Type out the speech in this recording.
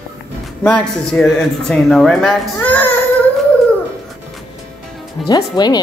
Max is here to entertain though, right, Max? Just wing it.